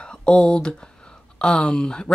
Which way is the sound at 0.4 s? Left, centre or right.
Centre.